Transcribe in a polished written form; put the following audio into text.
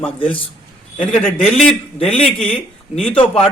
మాకు తెలుసు. ఎందుకంటే ఢిల్లీకి నీతో పాటు.